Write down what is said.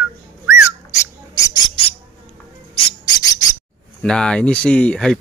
Nah, ini si High.